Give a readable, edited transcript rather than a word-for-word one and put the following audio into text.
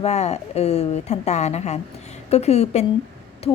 ว่าท่านตานะคะ ก็คือเป็น